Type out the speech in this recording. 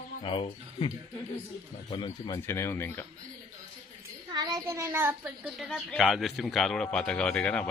అవు, అప్పటి నుంచి మంచిగానే ఉంది ఇంకా. కారైతే నేను అప్పుడు. కారు తెస్తే కారు కూడా పాత కాబట్టి కానీ.